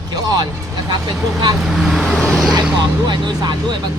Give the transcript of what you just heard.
เขียวอ่อนนะครับ เป็นพ่วงข้าง ขายของด้วยโดยสารด้วยบรร